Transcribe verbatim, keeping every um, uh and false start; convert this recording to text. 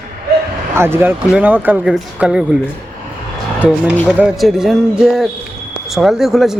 আজকে আর খুলবে না, আবার কালকে কালকে খুলবে। তো মেন কথা হচ্ছে রিজন যে সকাল থেকে খোলা ছিল।